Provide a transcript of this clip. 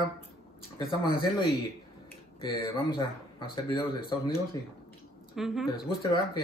Qué estamos haciendo y que vamos a hacer videos de Estados Unidos y que les guste, ¿verdad?